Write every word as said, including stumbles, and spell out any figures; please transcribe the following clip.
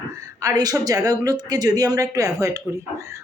আর এইসব জায়গাগুলোকে যদি আমরা একটু অ্যাভয়েড করি।